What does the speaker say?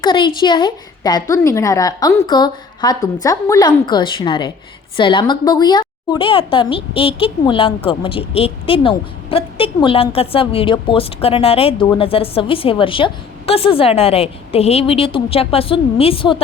करायची आहे. त्यातून निघणारा अंक हा तुमचा मुलांक असणार आहे. चला मग बघूया. पुढे आता मी एक एक मुलांक म्हणजे 1 ते 9 प्रत्येक मुलांकाचा व्हिडिओ पोस्ट करणार आहे. 2026 हे वर्ष कसं जाणार आहे ते हे व्हिडिओ तुमच्यापासून मिस होता.